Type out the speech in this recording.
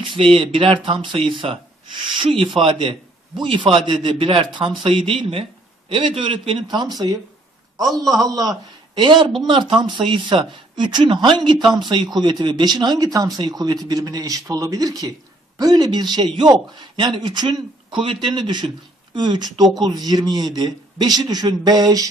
X ve Y birer tam sayıysa şu ifade, bu ifade de birer tam sayı değil mi? Evet öğretmenim, tam sayı. Allah Allah. Eğer bunlar tam sayıysa 3'ün hangi tam sayı kuvveti ve 5'in hangi tam sayı kuvveti birbirine eşit olabilir ki? Böyle bir şey yok. Yani 3'ün kuvvetlerini düşün. 3, 9, 27. 5'i düşün. 5,